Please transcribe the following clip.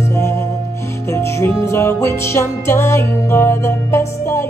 The dreams of which I'm dying are the best I.